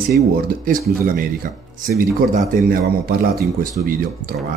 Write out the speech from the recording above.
World, escluso l'America. Se vi ricordate ne avevamo parlato in questo video, trovate.